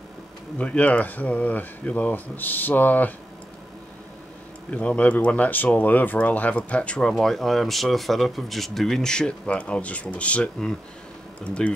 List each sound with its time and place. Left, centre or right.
0.6 s speech: left
4.6 s speech: left